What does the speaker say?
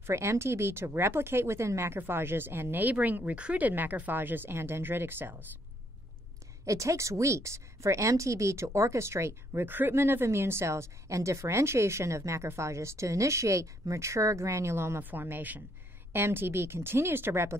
for MTB to replicate within macrophages and neighboring recruited macrophages and dendritic cells. It takes weeks for MTB to orchestrate recruitment of immune cells and differentiation of macrophages to initiate mature granuloma formation. MTB continues to replicate.